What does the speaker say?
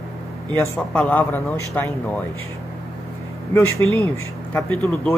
e a sua palavra não está em nós. Meus filhinhos, capítulo 2.